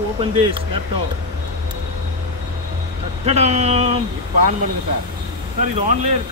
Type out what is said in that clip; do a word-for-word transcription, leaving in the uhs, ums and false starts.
Open this laptop. இப்போ on பண்ணுங்க sir. Sir, இது ஆன்லேயே இருக்கு.